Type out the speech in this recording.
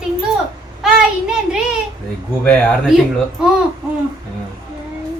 ತಿಂಗಳು. ಇನ್ನೇನ್ರಿ? ಗೂಬೆ, 6ನೇ ತಿಂಗಳು. ಹ್ಞೂ.